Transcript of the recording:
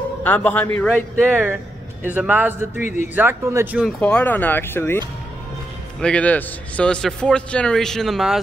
And behind me right there is a Mazda 3, the exact one that you inquired on actually. Look at this. So it's their fourth generation in the Mazda.